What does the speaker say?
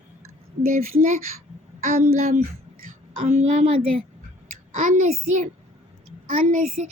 Defne anlamadı. Annesi.